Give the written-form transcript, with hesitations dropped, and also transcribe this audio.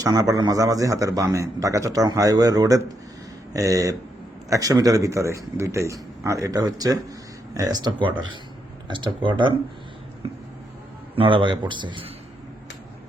সানাপাড়ার মাঝামাঝি হাতের বামে, ঢাকা চট্টগ্রাম হাইওয়ে রোডের 100 মিটারের ভিতরে দুইটাই। আর এটা হচ্ছে staff quarter, staff quarter নড়াবাগে পড়ছে।